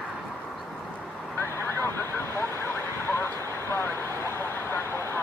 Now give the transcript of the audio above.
Here we go. This is Mark Fielding for RP5.